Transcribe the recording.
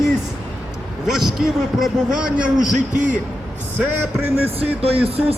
Важкі випробування у житті, все принеси до Ісуса.